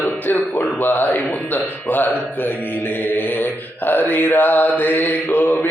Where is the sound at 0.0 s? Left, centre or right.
Left.